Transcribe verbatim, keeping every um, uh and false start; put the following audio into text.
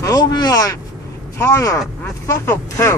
You'll be like, Tyler, you're such a pimp.